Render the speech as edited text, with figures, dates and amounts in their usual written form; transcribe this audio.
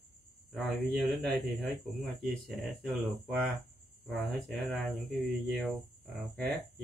Rồi video đến đây thì Thế cũng chia sẻ sơ lược qua và Thế sẽ ra những cái video khác.